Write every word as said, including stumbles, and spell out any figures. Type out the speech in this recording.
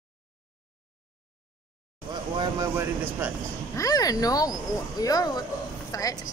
Why, why am I wearing the specs? I don't know. Your specs.